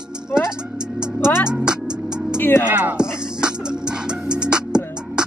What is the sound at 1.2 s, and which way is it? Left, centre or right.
Music, left.